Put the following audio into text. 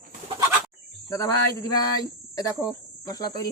দাদা ভাই, দিদি ভাই, এ দেখো মশলা তৈরি।